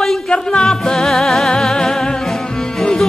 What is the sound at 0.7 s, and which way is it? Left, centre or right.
Music, centre.